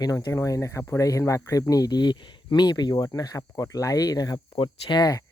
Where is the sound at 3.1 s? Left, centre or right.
Left.